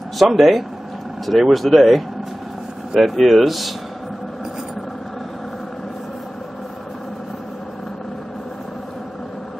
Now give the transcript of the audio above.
Someday. Today was the day. That is